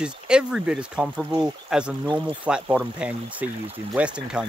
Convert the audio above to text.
Is every bit as comparable as a normal flat bottom pan you'd see used in Western countries.